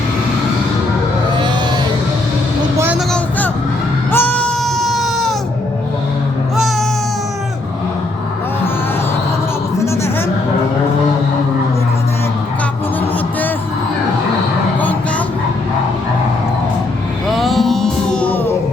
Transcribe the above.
খুব ভয়ানক অবস্থা। ও! ও! এখানের অবস্থাটা দেখেন, এখানে কাপনের মধ্যে কঙ্কাল। ও।